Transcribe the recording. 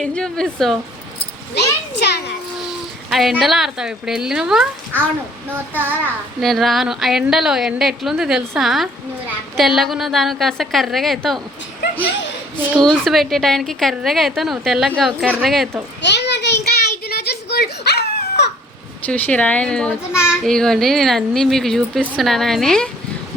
ఏం చూపిస్తావు? ఆ ఎండలో ఆడతావు ఇప్పుడు వెళ్ళి నువ్వు? అవును, నువ్వు వస్తావా? నేను రాను. ఆ ఎండలో, ఎండ ఎట్లుంది తెలుసా? నువ్వు రా. తెల్లగున్న దాని కాస్త కర్రెగా అవుతావు. స్కూల్స్ పెట్టే టైంకి కర్రెగా అవుతావు నువ్వు, తెల్లగా కర్రెగా అవుతావు. ఏమంటే ఇంకా 5 రోజులు స్కూల్. చూసి రా. పోతున్నా. ఇదిగోండి, నేను అన్నీ మీకు చూపిస్తున్నానని.